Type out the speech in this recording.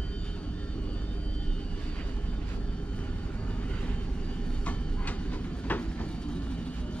(no speech)